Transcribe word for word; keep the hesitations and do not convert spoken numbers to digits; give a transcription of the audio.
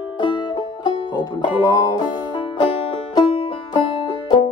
Open pull off.